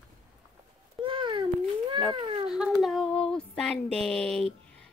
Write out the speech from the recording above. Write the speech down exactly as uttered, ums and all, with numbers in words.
Nope. Hello, Sunday.